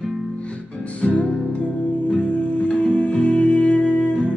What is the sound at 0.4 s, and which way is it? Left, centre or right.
Music, left.